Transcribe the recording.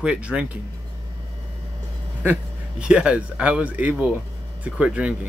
Quit drinking. Yes, I was able to quit drinking.